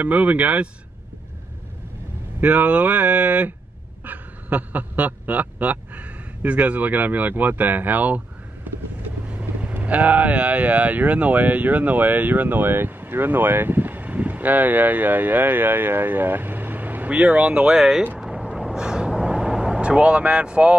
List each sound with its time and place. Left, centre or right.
0.0 s speech: right
2.4 s speech: right
8.7 s vehicle: right
9.3 s speech: right
17.7 s speech: centre
18.2 s vehicle: centre